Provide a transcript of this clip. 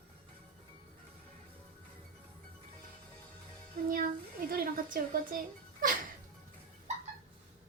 아니야, 미도리랑 같이 올 거지?